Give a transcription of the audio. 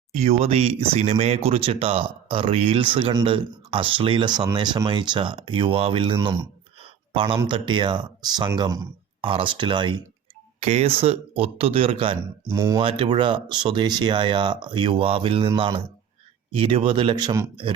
യുവതി സിനിമയെക്കുറിച്ചിട്ട റീൽസ് കണ്ട് അശ്ലീല സന്ദേശമയച്ച യുവാവിൽ നിന്നും പണം തട്ടിയ സംഘം അറസ്റ്റിലായി. കേസ് ഒത്തുതീർക്കാൻ മൂവാറ്റുപുഴ സ്വദേശിയായ യുവാവിൽ നിന്നാണ് 20 ലക്ഷം.